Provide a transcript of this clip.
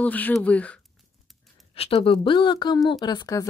В живых, чтобы было кому рассказать.